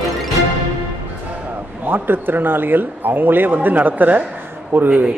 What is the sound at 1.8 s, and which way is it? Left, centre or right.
Speech, right.